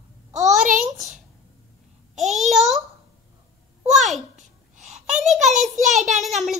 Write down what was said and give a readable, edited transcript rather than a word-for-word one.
Orange, yellow, white എന്നീ കളേഴ്സിലായിട്ടാണ് നമ്മൾ.